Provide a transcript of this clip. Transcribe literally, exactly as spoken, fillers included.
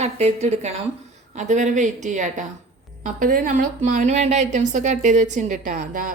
Cut ചെയ്തിട്ടെടുക്കണം. അതുവരെ wait ചെയ്യാം കേട്ടോ. അപ്പോൾ ഇത് നമ്മൾ ഉപ്മാവിന് വേണ്ട ഐറ്റംസൊക്കെ കട്ട് ചെയ്ത് വെച്ചിട്ടുണ്ട് കേട്ടോ. അതാ.